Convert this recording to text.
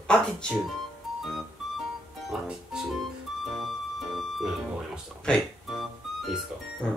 Attitude。 Attitude。うん、わかりました。はい。いいですか？うん。